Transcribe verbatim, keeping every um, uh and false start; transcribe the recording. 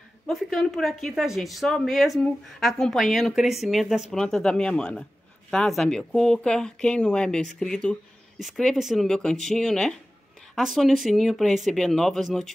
Vou ficando por aqui, tá, gente? Só mesmo acompanhando o crescimento das plantas da minha mana, tá? Zamioculca, quem não é meu inscrito, inscreva-se no meu cantinho, né? Acione o sininho para receber novas notificações.